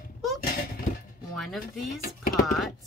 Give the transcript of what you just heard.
One of these pots.